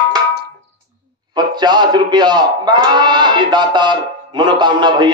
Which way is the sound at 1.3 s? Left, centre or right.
Centre.